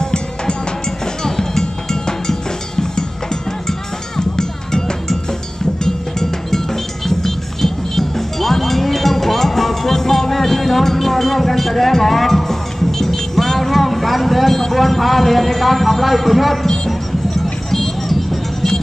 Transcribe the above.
วันนี้ต้องขอขอบคุณพ่อแม่พี่น้องที่มาร่วมกันแสดงออก มาร่วมกันเดินขบวนพาเหรดในการขับไล่ประยุทธ์